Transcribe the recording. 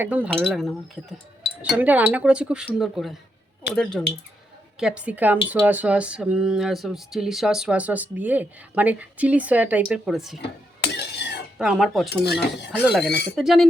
একদম ভালো লাগে না আমার খেতে। সয়াবিনটা রান্না করেছি খুব সুন্দর করে ওদের জন্য, Capsicum, soya sauce, chilli sauce, soya sauce দিয়ে, মানে চিলি সয়া টাইপের করেছি। তো আমার পছন্দ না, ভালো লাগে না খেতে, জানি।